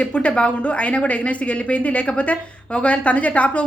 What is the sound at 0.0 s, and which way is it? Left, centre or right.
Speech, left.